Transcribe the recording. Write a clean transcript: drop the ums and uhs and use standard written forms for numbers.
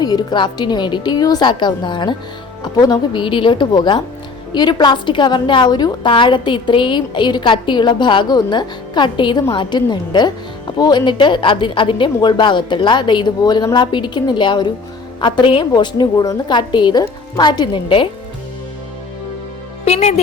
ഈ ഒരു ക്രാഫ്റ്റിന് വേണ്ടിയിട്ട് യൂസ് ആക്കാവുന്നതാണ്. അപ്പോൾ നമുക്ക് വീഡിയോയിലോട്ട് പോകാം. ഈ ഒരു പ്ലാസ്റ്റിക് കവറിന്റെ ആ ഒരു താഴത്തെ ഇത്രയും ഈ ഒരു കട്ടിയുള്ള ഭാഗം ഒന്ന് കട്ട് ചെയ്ത് മാറ്റുന്നുണ്ട്. അപ്പോൾ എന്നിട്ട് അതിന്റെ മുകൾ ഭാഗത്തുള്ള ഇതുപോലെ നമ്മൾ ആ പിടിക്കുന്നില്ല ആ ഒരു അത്രയും പോർഷനും കൂടെ ഒന്ന് കട്ട് ചെയ്ത് മാറ്റുന്നുണ്ട്. പിന്നെ.